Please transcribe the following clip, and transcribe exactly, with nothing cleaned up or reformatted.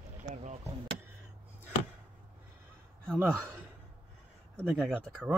I got it all cleaned up. I don't know. I think I got the corona.